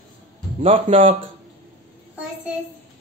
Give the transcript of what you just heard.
Knock, knock. Horses.